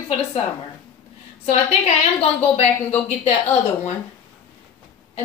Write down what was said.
For the summer. So I think I am going to go back and go get that other one. And